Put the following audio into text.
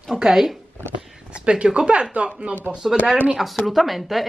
Ok, specchio coperto, non posso vedermi assolutamente.